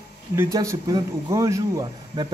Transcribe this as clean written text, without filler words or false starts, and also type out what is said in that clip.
Le diable se présente au grand jour. Mais